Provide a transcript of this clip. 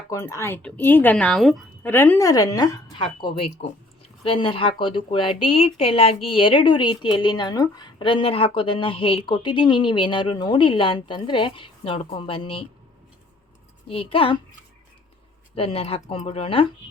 ಹಾಕೊಂಡು ಆಯಿತು. ಈಗ ನಾವು ರನ್ನರನ್ನು ಹಾಕ್ಕೋಬೇಕು. ರನ್ನರ್ ಹಾಕೋದು ಕೂಡ ಡೀಟೇಲಾಗಿ ಎರಡು ರೀತಿಯಲ್ಲಿ ನಾನು ರನ್ನರ್ ಹಾಕೋದನ್ನು ಹೇಳ್ಕೊಟ್ಟಿದ್ದೀನಿ. ನೀವೇನಾದ್ರು ನೋಡಿಲ್ಲ ಅಂತಂದರೆ ನೋಡ್ಕೊಂಬನ್ನಿ. ಈಗ ರನ್ನರ್ ಹಾಕ್ಕೊಂಬಿಡೋಣ.